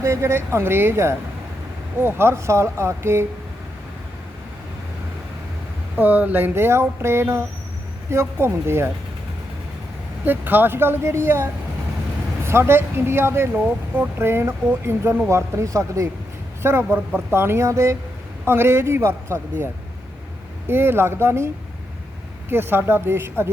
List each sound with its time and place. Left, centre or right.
0.0 s speech: right
6.0 s speech: right
10.2 s speech: right
20.7 s speech: right